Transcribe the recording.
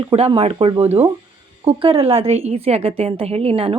ಕೂಡ ಮಾಡ್ಕೊಳ್ಬೋದು. ಕುಕ್ಕರಲ್ಲಾದರೆ ಈಸಿ ಆಗುತ್ತೆ ಅಂತ ಹೇಳಿ ನಾನು.